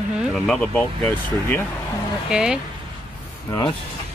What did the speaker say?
And another bolt goes through here. Okay. All right.